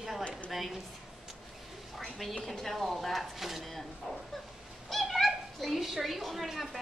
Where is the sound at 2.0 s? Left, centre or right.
Centre.